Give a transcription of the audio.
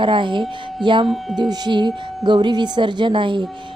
आहे. या दिवशी गौरी विसर्जन आहे.